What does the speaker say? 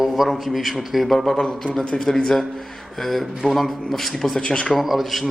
Warunki mieliśmy tutaj bardzo, bardzo trudne w tej lidze. Było nam na wszystkich pozycjach ciężko, ale dziewczyny